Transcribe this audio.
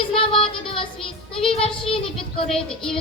Пізнавати дивосвіт, нові вершини підкорити і.